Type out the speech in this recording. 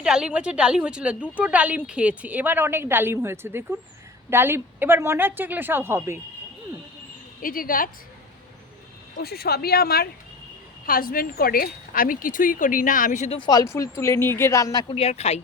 ডালিম গাছে ডালিম হয়েছিল, দুটো ডালিম খেয়েছি, এবার অনেক ডালিম হয়েছে। দেখুন ডালিম, এবার মনে হচ্ছে এগুলো সব হবে। এই যে গাছ, অবশ্য সবই আমার হাজব্যান্ড করে, আমি কিছুই করি না, আমি শুধু ফল ফুল তুলে নিয়ে গিয়ে রান্না করি আর খাই।